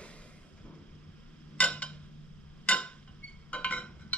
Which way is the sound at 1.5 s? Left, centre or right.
Left.